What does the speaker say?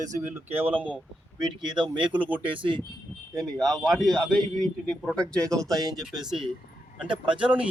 వీళ్ళు కేవలము వీటికి ఏదో మేకులు కొట్టేసి ఏమి వాటి అవే వీటిని ప్రొటెక్ట్ చేయగలుగుతాయి అని చెప్పేసి, అంటే ప్రజలను.